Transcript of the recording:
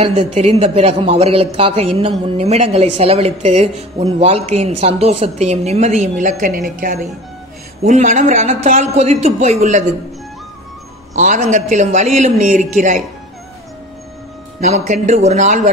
உணர்ந்து தெரிந்த பிறகும் அவர்களுக்காக இன்னும் உன் நிமிடங்களை செலவழித்து உன் வாழ்க்கையின் சந்தோஷத்தையும் நிம்மதியும் இழக்க நினைக்காதே. உன் மனம் ரணத்தால் கொதித்து போய் உள்ளது. ஆதங்கத்திலும் வலியிலும் நீ இருக்கிறாய். நமக்கென்று ஒரு நாள்.